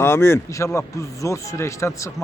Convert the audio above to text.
Amin. İnşallah bu zor süreçten çıkmak.